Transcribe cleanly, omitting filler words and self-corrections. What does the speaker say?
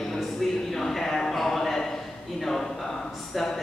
You go to sleep, you don't have all that, stuff.